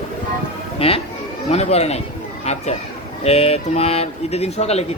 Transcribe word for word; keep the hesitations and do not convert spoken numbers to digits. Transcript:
হ্যাঁ, মনে পড়ে নাই। আচ্ছা, এ, তোমার ঈদের দিন সকালে কি?